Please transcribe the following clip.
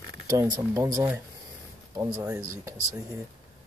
Doing some bonsai. Bonsai, as you can see here.